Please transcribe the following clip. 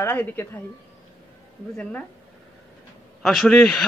এদিকে থাকি, বুঝেন না? আসলে।